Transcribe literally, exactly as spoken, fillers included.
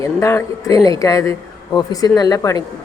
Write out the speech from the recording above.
എന്താ ഇത്രയും ലേറ്റായത്? ഓഫീസിൽ നല്ല പണി.